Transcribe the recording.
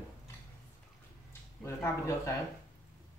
บ่ได้พาไปเที่ยวไส